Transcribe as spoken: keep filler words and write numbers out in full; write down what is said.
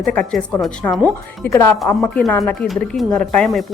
అయితే కట్ చేసుకొని వచ్చినాము. ఇక్కడ అమ్మకి నాన్నకి ఇద్దరికి ఇంకా టైం అయిపో.